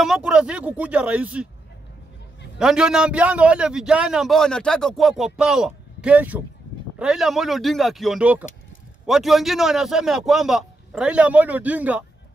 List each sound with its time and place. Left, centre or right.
0.0 s a man's voice: centre
2.6 s a man's voice: centre